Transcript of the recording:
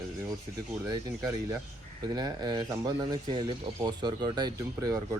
ഇതിനെ കുറിച്ചിട്ട് കൂടുതലായിട്ട് എനിക്കറിയില്ല. അപ്പോൾ ഇതിനെ സംഭവം എന്താണെന്ന് വെച്ച് കഴിഞ്ഞാൽ പോസ്റ്റ് വർക്കൗട്ടായിട്ടും പ്രീ വർക്കൗട്ട്.